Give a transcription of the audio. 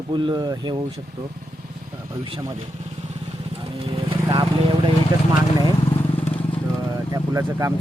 पूल हे होऊ शकतो भविष्यामध्ये. आणि फक्त आपलं एवढं एकच मागणं आहे, तर त्या पुलाचं काम.